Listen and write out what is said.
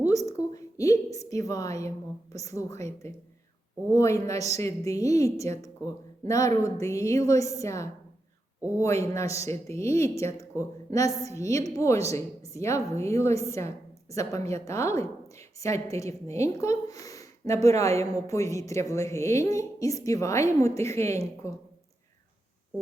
Хустку і співаємо. Послухайте. Ой, наше дитятко народилося. Ой, наше дитятко на світ Божий з'явилося. Запам'ятали? Сядьте рівненько, набираємо повітря в легені і співаємо тихенько.